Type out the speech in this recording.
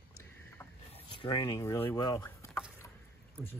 It's draining really well, which is